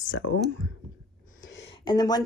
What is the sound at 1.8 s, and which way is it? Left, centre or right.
Speech, centre.